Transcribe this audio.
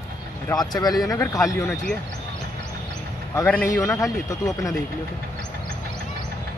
रात से पहले जो ना घर खाली होना चाहिए, अगर नहीं होना खाली तो तू अपना देख लियो फिर।